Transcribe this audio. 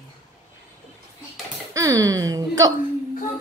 Go.